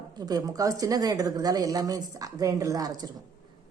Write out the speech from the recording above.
இப்போ முக்கால்வாசி சின்ன கிரைண்டர் இருக்கிறதால எல்லாமே கிரைண்டரில் தான் அரைச்சிருவோம்.